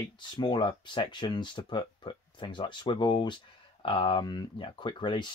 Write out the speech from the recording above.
Smaller sections to put things like swivels, quick release.